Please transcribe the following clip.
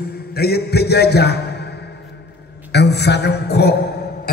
Na yɛmpagya agya mfa no nkɔ.